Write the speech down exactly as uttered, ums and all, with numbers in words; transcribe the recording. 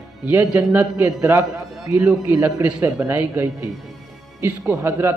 यह जन्नत के दरख्त पीलू की लकड़ी से बनाई गई थी। इसको हज़रत।